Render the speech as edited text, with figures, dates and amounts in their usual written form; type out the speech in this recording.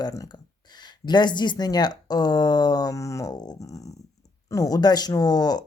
Для здійснення ну, удачного.